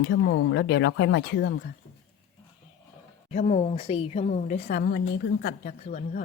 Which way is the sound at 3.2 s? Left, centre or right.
Left.